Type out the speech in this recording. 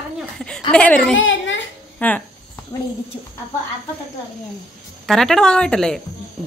ദേ വരുന്നേ. ആ. ഇവിടെ ഇടിച്ചു. അപ്പൊ തൊട്ട് തുടങ്ങിയാണ്. കരാട്ടയുടെ ഭാഗമായിട്ടല്ലേ?